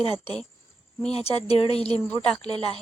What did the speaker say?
राहते. मी ह्याच्यात 1.5 लिंबू टाकलेला आहे.